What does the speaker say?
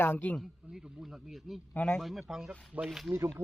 ด่างจริง ตอนนี้สมบูรณ์หนักเบียดนี่ เอาไหน ใบไม่พังครับใบมีชมพู